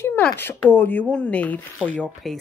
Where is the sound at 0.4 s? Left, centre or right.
Left.